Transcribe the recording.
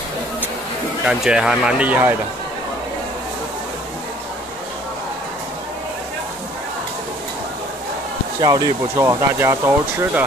感觉还蛮厉害的。效率不错，大家都吃得。